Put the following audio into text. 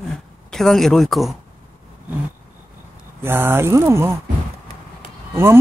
태강 에로이크. 야, 이거는 뭐 어마어마.